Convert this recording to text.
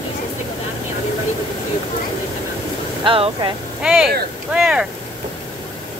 You signal down to me, I'll be ready with the tube when they come out. Oh, okay. Hey, Claire.